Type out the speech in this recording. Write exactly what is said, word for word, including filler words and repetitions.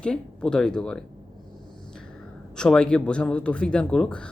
প্রতারিত করে। সবাইকে বোঝার মতো তৌফিক দান করুক।